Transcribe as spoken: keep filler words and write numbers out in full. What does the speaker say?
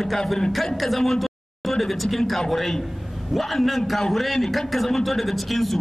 Kafirin, kan ka zamanto daga cikin kahurai. Wa'annan kahurai ne, kan ka zamanto daga cikin su.